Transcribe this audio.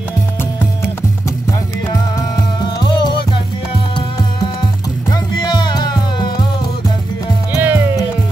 Gambia, oh Gambia, Gambia, oh Gambia.